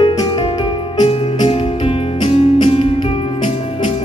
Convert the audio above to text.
(no speech)